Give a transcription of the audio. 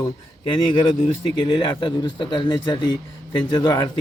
त्यांनी घरं दुरुस्ती केलेली, आता दुरुस्त करण्यासाठी त्यांच्याजवळ आर्थिक.